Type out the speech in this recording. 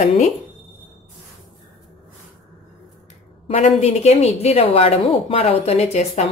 అన్ని మనం దీనికేమి ఇడ్లీ రవ్వ వాడము, ఉప్మా రవ్వతోనే చేస్తాము.